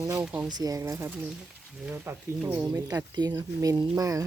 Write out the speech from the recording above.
เน่าของเสียอีกแล้วครับนี่ เดี๋ยวตัดทิ้ง โอ้ไม่ตัดทิ้งครับเหม็นมาก